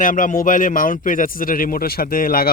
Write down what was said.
আমরা মোবাইলে মাউন্ট পেয়ে যাচ্ছি, যেটা রিমোটের সাথে লাগা।